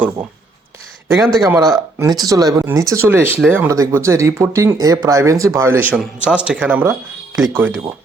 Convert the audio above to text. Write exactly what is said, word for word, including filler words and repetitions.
করব। এখান থেকে আমরা নিচে চলে আসবো। নিচে চলে আসলে আমরা দেখব যে reporting a privacy violation, just এখানে আমরা ক্লিক করে দেব।